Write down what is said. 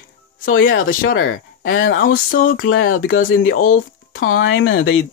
So yeah, the shutter. And I was so glad because in the old time they